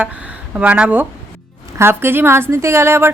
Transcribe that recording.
বানাবো। Half KG মাছ নিতে গেলে আবার।